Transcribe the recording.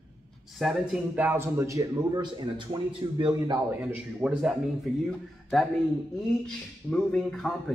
17,000 legit movers in a $22 billion industry. What does that mean for you? That means each moving company.